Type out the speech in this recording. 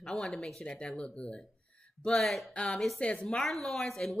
I wanted to make sure that that looked good. But it says Martin Lawrence and